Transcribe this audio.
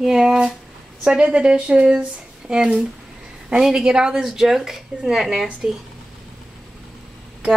Yeah. So I did the dishes, and I need to get all this junk. Isn't that nasty?